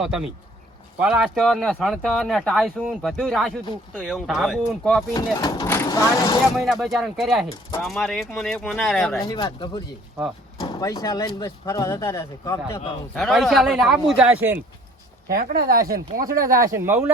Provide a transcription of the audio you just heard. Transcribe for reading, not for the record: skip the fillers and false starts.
તમે પલાસ્ટર ને સણતર ને ટાઈસું ને બધું રાખ્યું તું. તો એવું તો હોય. સાબુન કોપી ને કાલે 2 મહિના બચારાને કર્યા છે. પણ અમારે એકમાં ને એકમાં ના રહેવાય. એમ નહીં વાત ગફુરજી. હા. પૈસા લઈને બસ ફરવા જતા રહેશે, કામ ક્યાં કરવું છે? પૈસા લઈને આબુ જાય છે ને ઠેકડે જાય છે ને પોંછડે જાય છે ને મૌલા.